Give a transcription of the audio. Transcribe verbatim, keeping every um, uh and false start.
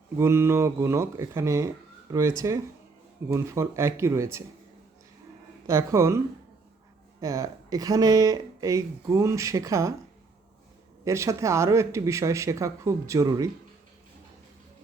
গুণ্য গুণক এখানে রয়েছে, গুণফল একই রয়েছে। তো এখন এখানে এই গুণ শেখা, এর সাথে আরও একটি বিষয় শেখা খুব জরুরি।